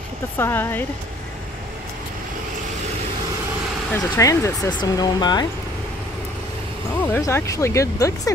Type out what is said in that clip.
At the side. There's a transit system going by. Oh, there's actually good looks.